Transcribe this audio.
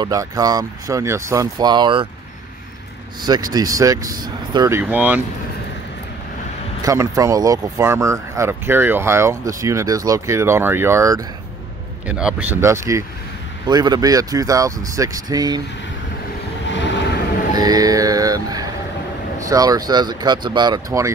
.com, showing you a sunflower 6631 coming from a local farmer out of Carey, Ohio. This unit is located on our yard in Upper Sandusky. I believe it'll be a 2016, and seller says it cuts about a 20